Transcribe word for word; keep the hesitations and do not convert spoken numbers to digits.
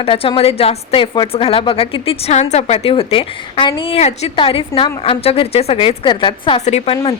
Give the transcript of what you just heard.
त्याच्यामध्ये जास्त एफर्ट्स घाला. बघा किती छान चपाती होते आणि ह्याची तारीफ ना आमच्या घरचे सगळेच करतात, सासरी पण म्हणतात.